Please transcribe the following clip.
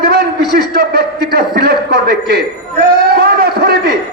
দেবেন, বিশিষ্ট ব্যক্তিটা সিলেক্ট করবে কে, কোন অথরিটি?